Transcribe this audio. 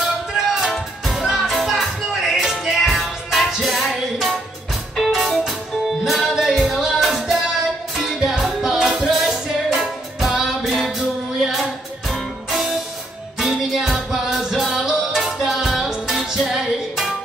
Вдруг распахнулись невзначай. Надоело ждать тебя по трассе, побреду я. Ты меня, пожалуйста, встречай.